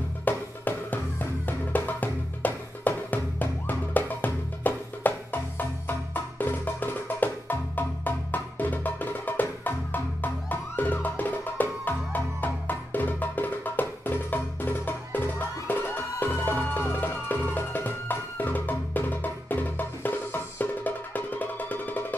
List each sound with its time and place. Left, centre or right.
0.2 s music: left